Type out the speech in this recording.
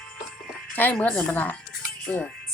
ใช่เมิดเลยบ่ล่ะเออ